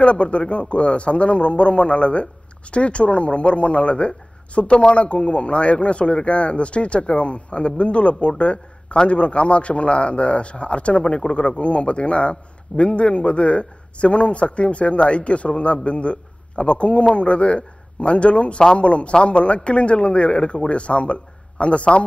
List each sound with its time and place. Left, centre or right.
0.0 s a man's voice: left